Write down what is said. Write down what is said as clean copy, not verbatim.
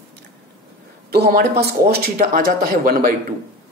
तो हमारे पास cos theta आ जाता है 1/2।